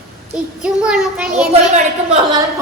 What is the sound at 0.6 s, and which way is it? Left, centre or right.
Speech, centre.